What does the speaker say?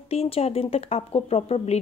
3-4 दिन तक आपको प्रॉपर ब्लीडिंग।